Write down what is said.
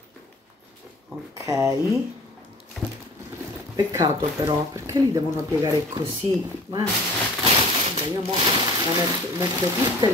Ok. Peccato però, perché li devono piegare così? Ma vabbè, io mo la metto tutte.